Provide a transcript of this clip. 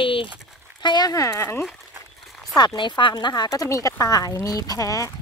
ให้อาหาร สัตว์ในฟาร์มนะคะ ก็จะมีกระต่ายมีแพะ